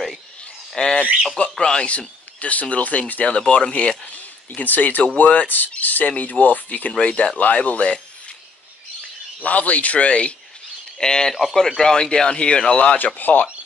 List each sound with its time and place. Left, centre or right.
0.8 s speech: left
1.9 s speech: left
3.3 s speech: left
4.1 s speech: left
6.9 s speech: left
9.4 s speech: left
11.0 s speech: centre
12.9 s speech: left